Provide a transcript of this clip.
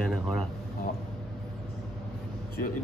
ほら。あ。